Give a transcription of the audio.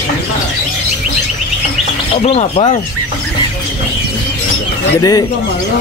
Oh, belum hafal. Jadi.